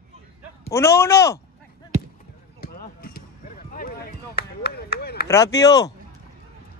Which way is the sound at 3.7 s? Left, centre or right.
Left.